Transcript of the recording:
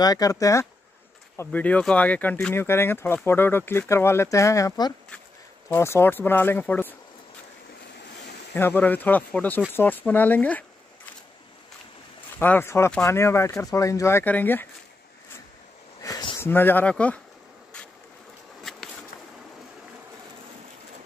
Enjoy करते हैं। अब वीडियो को आगे कंटिन्यू करेंगे, थोड़ा फोटो वोटो क्लिक करवा लेते हैं यहाँ पर, थोड़ा शॉर्ट्स बना लेंगे, फोटो यहाँ पर अभी थोड़ा photo shoot shorts बना लेंगे और थोड़ा पानी में बैठकर थोड़ा एंजॉय करेंगे नज़ारा को।